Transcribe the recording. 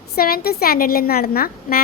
Seventh സ്റ്റാൻഡേർഡിൽ നടന്ന.